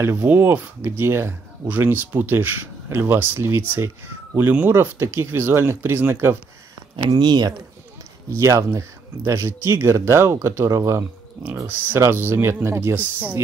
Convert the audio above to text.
Львов, где уже не спутаешь льва с львицей. У лемуров таких визуальных признаков нет явных. Даже тигр, да, у которого сразу заметно, где